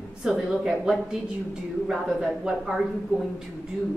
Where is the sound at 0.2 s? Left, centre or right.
Centre.